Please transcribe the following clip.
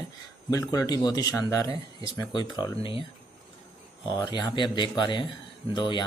Build quality बहुत ही शानदार है, इसमें कोई प्रॉब्लम नहीं है। और यहाँ पे आप देख पा रहे हैं दो यहाँ।